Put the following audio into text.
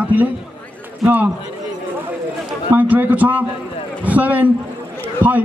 साथीले र पोइन्ट रहेको छ 7-5।